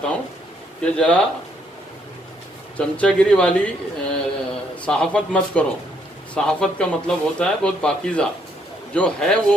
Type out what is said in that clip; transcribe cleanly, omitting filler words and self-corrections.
हूँ कि जरा चमचागिरी वाली सहाफत मत करो। सहाफत का मतलब होता है बहुत पाकीज़ा, जो है वो।